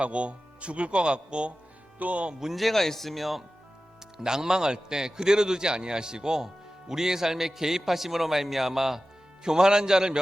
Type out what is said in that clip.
하고 죽을 것 같고 또 문제가 있으며 낭망할 때 그대로 두지 아니하시고 우리의 삶에 개입하심으로 말미암아 교만한 자를.